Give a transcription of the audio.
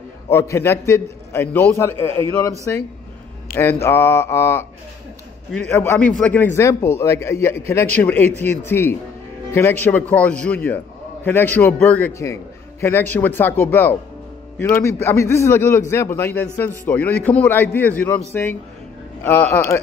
Or connected and knows how to, you know what I'm saying? And I mean, like an example, like yeah, connection with AT&T, connection with Carl's Jr., connection with Burger King, connection with Taco Bell. You know what I mean? I mean, this is like a little example, 99-cent store. You know, you come up with ideas, you know what I'm saying?